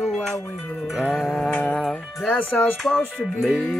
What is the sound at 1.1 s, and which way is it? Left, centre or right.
Music, centre.